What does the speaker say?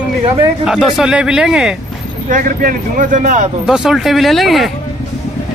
200 ले भी लेंगे, 1 रुपया नहीं दूंगा जना तो 200 उल्टे भी ले लेंगे।